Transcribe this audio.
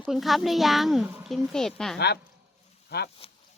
คุณครับหรือยัง กินเสร็จน่ะ ครับ ครับ